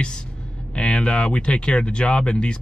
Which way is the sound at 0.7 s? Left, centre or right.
Left.